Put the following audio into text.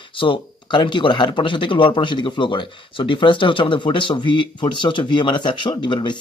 So current কি করে? Higher potential থেকে লোয়ার পটেনশিয়াল দিকে ফ্লো করে। সো ডিফারেন্সটা হচ্ছে আমাদের voltage. So V ভোল্টেজটা হচ্ছে VA minus 100 divide by.